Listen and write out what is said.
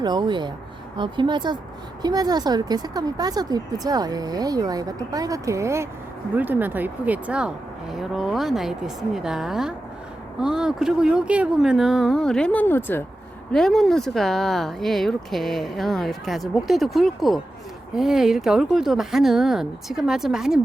러우예요. 비 맞아서 이렇게 색감이 빠져도 이쁘죠? 예, 이 아이가 또 빨갛게 물들면 더 이쁘겠죠? 예, 요러한 아이도 있습니다. 그리고 여기에 보면은 레몬로즈가, 예, 요렇게, 이렇게 아주 목대도 굵고, 예, 이렇게 얼굴도 많은, 지금 아주 많이